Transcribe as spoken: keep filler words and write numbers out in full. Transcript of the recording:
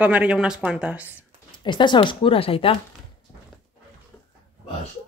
Comer ya unas cuantas. Estás a oscuras, Aita. Vas.